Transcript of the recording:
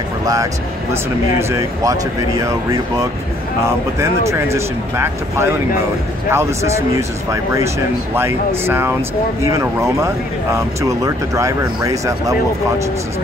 Relax, listen to music, watch a video, read a book. But then the transition back to piloting mode, how the system uses vibration, light, sounds, even aroma to alert the driver and raise that level of consciousness.